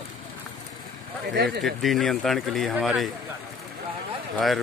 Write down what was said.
ये टिड्डी नियंत्रण के लिए हमारे फायर।